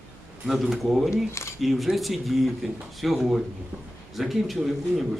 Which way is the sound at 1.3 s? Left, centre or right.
Left.